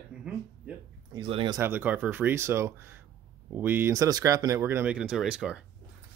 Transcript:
Mm-hmm. Yep. He's letting us have the car for free, so we, instead of scrapping it, we're gonna make it into a race car.